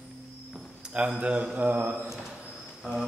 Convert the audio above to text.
And.